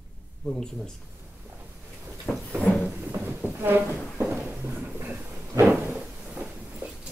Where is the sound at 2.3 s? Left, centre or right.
Left.